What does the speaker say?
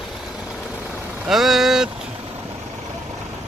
Evet.